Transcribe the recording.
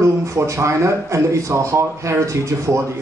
For China, and it's a heritage for the